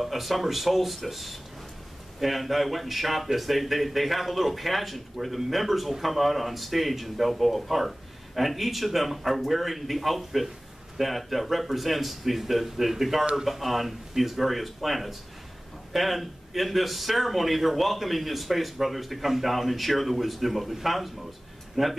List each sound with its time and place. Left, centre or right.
0.0 s a man's voice: centre